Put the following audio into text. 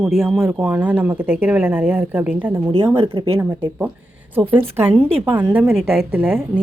முடியாமல் இருக்கும். ஆனால் நமக்கு தைக்கிற வேலை நிறையா இருக்குது அப்படின்ட்டு அந்த முடியாமல் இருக்கிறப்பயே நம்ம தைப்போம். ஸோ ஃப்ரெண்ட்ஸ், கண்டிப்பாக அந்த மாதிரி டயத்தில்.